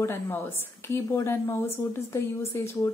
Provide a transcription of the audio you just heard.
And mouse. Keyboard and mouse, what is the usage? What